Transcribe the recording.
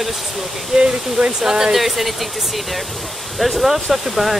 Smoking. Yeah, we can go inside. Not that there is anything to see there. There's a lot of stuff to buy.